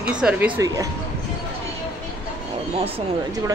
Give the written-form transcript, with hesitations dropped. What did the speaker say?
की सर्विस हुई है और मौसम हो रहा है जी बड़ा।